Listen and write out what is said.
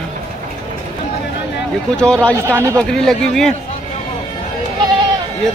ये कुछ और राजस्थानी बकरी लगी हुई है। ये।